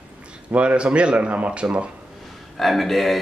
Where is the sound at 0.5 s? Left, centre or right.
Right.